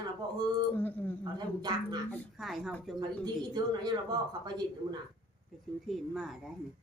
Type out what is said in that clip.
เราบอกเฮ้อ เขาได้รู้จักนะ ขายเฮาจะ เขาอีที่อีเทิงนะยังเราบอกเขาไปยินนะมันน่ะ ไปซื้อที่มาได้นี่